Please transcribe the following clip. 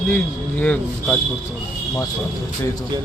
নিয়ে কাজ করতো, মাছ ধরতে যেত।